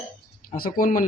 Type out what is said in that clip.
असं कोण म्हणलं?